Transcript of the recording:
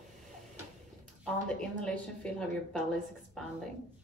On the inhalation, feel how your belly is expanding.